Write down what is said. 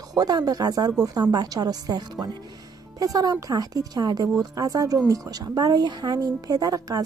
خودم به غزل گفتم بچه رو سقط کنه. پسرم تهدید کرده بود غزل رو می‌کشم. برای همین پدر غزل.